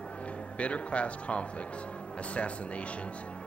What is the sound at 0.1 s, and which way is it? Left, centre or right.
Speech, left.